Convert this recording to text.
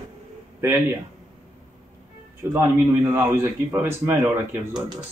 PLA. Deixa eu dar uma diminuída na luz aqui para ver se melhora aqui a visualização.